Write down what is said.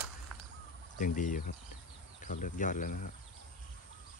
ยังดีอยู่ครับ เขาเลือกยอดแล้วนะฮะ